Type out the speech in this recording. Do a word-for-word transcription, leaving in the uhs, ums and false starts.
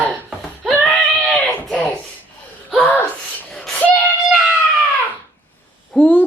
Hulk.